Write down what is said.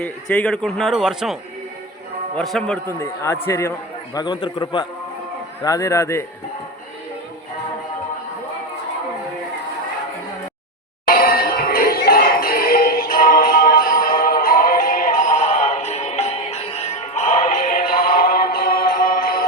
చేయి కడుక్కుంటున్నారు. వర్షం పడుతుంది. ఆశ్చర్యం, భగవంతుడి కృప. రాధే రాధే.